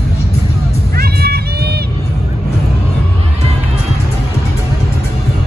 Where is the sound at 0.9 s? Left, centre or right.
Right.